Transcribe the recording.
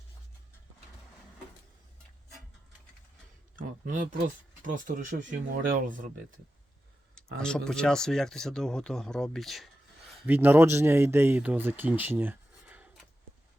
От, ну я просто вирішив, що йому ореол зробити. А що по часу, як то ся довго то робить? Від народження ідеї до закінчення.